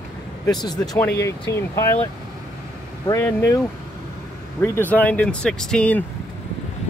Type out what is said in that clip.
This is the 2018 Pilot, brand new, redesigned in 16.